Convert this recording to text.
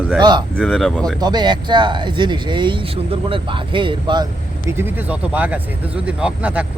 যায়, জেলেরা বলে। তবে একটা জিনিস, এই সুন্দরবনের বাঘের বা পৃথিবীতে যত বাঘ আছে এদের যদি নখ না থাকতো।